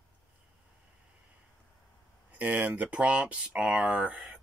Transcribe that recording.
And the prompts are